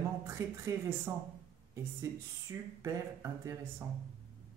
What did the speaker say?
Très très récent et c'est super intéressant.